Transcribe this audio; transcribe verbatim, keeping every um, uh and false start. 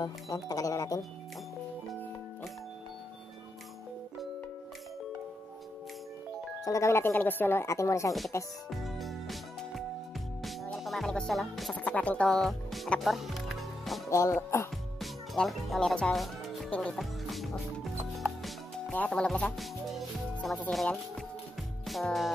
Yan, tanggalin lang natin. Okay. So, ang gagawin natin kanegosyo, no, atin muna siyang ititest. So, yan po mga kanegosyo, no, isasaksak natin tong adapter. Okay. Then, yan, no, meron siyang pin dito. Okay. Kaya, tumunog na siya. So, magsisiro yan. So,